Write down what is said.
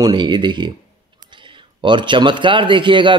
नहीं, ये देखिए और चमत्कार देखिएगा।